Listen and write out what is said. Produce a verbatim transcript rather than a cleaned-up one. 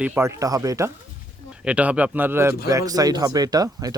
এই পার্টটা হবে এটা, এটা হবে আপনার ব্যাক সাইড হবে এটা এটা।